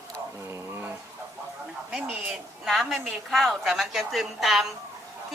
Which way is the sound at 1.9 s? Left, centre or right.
Centre.